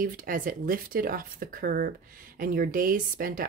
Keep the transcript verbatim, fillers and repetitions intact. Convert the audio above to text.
As it lifted off the curb, and your days spent at